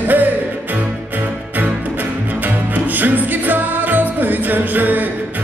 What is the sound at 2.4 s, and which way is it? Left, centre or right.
Music, right.